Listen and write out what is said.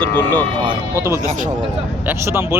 বললো? কত বলতেছে? 100 দাম।